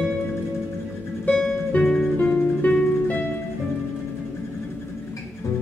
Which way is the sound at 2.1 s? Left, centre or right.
Left.